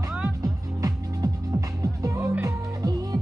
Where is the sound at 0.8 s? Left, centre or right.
Right.